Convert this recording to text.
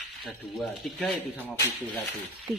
Ada dua, tiga itu sama Vito satu.